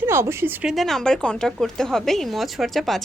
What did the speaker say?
অবশ্যই স্ক্রিনে নাম্বারে কন্ট্যাক্ট করতে হবে। ইমো, হোয়াটসঅ্যাপ আছে।